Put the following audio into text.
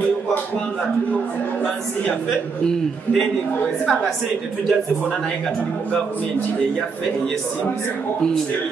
Gwa ggwanga, tulina okulonga nsi yaffe. Then bweziba nga sente tujja zifuna, naye nga tuli mu gavumenti eyaffe eyesiimisa.